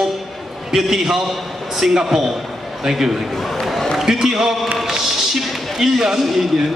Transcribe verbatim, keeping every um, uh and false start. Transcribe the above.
Beauty Hub Singapore. Thank you, thank you. Beauty Hub 십일 년.